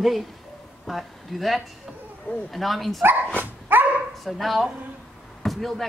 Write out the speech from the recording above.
There, I do that, and now I'm inside. So now, wheel back.